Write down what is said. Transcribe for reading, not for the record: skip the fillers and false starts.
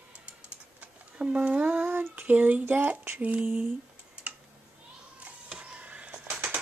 Come on, Jelly, that tree.